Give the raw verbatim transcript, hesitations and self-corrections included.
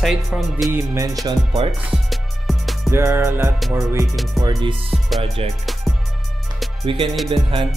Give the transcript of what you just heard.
Aside from the mentioned parts, there are a lot more waiting for this project. We can even hunt.